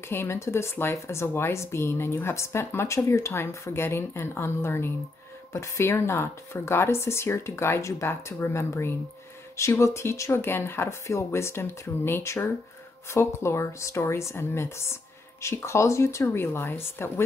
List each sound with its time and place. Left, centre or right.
0.1 s speech: left